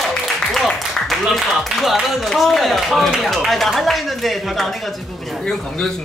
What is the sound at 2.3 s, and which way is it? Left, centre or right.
Speech, centre.